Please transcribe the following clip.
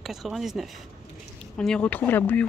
99. On y retrouve la bouillie.